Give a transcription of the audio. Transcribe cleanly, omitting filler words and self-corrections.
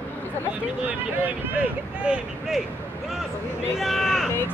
Is a lefty? Go, Emily, play. Play, Emily, play. Cross. He makes.